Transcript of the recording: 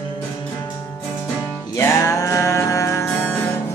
อยาก